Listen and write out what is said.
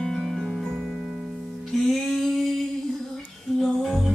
Dear Lord.